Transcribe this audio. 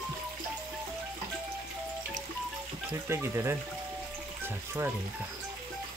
풀떼기들은 제가 키워야 되니까.